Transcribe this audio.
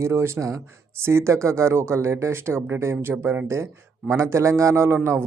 ఈ రోజున సీతక్క గారు ఒక లేటెస్ట్ అప్డేట్ ఏం చెప్పారంటే, మన తెలంగాణలో ఉన్న